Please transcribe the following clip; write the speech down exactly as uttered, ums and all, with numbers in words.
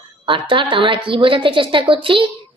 অর্থাৎ আমরা কি বোঝাতে চেষ্টা করছি?